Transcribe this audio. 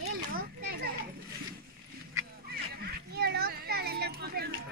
ಎಲ್ಲಿ ಹೋಗ್ತಾ ಇದ್ದಾಳೆ? ಇವಳು ಹೋಗ್ತಾಳೆ.